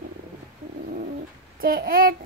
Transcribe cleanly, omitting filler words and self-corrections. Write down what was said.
C.